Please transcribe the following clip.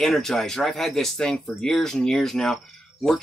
Energizer. I've had this thing for years and years now. Works.